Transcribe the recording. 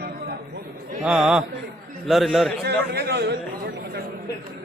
Lori, lori.